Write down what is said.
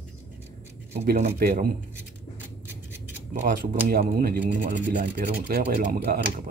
Magbilang ng pera mo. Baka sobrang yaman mo na, hindi mo naman alam bilangin pera mo. Kaya kailangan mag-aaral ka pa.